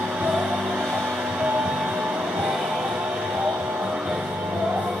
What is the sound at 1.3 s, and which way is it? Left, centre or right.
Music, right.